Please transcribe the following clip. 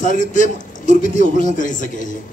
સારી રીતે દૂરબીનથી ઓપરેશન કરી શકે છે.